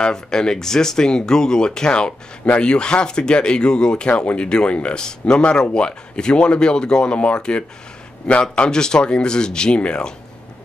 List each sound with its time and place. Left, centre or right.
0.0 s speech: centre